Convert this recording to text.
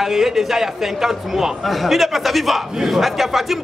Arriéré déjà ya 50 mois. UDPS viva! Est ce que Fatshi?